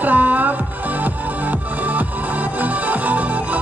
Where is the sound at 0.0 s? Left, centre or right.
Right.